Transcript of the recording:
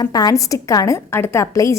Pan സ്റ്റിക്കാണ് അടുത്ത് apply.